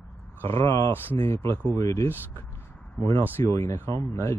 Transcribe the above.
Krásný plechový disk. Možná si ho i nechám, ne?